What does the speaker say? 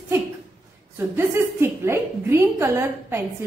Thick. So this is thick, like green color pencil.